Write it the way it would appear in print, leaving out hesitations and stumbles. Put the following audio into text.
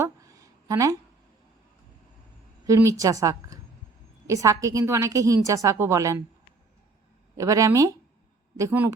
এখানে হিড়মিচ্চা শাক। এই শাককে কিন্তু অনেকে হিঞ্চা শাকও বলেন। এবারে আমি দেখুন।